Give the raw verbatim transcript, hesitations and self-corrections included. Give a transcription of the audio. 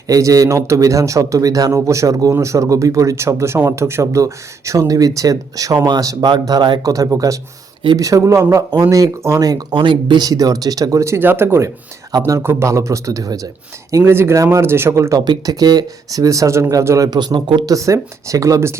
এই যে নত্যবিধান, সত্যবিধান, উপসর্গ, অনুসর্গ, বিপরীত শব্দ, সমার্থক শব্দ, সন্ধি বিচ্ছেদ, সমাস, বাগধারা, এক কথায় প্রকাশ, এই বিষয়গুলো আমরা অনেক অনেক অনেক বেশি দেওয়ার চেষ্টা করেছি, যাতে করে আপনার খুব ভালো প্রস্তুতি হয়ে যায়। ইংরেজি গ্রামার যে সকল টপিক থেকে সিভিল সার্জন কার্যালয় প্রশ্ন করতেছে সেগুলো।